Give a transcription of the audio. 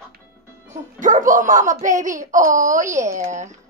Purple mama, baby! Oh, yeah.